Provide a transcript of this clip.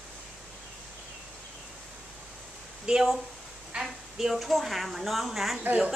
เดี๋ยวโทรหาหมอน้องนะ เดี๋ยว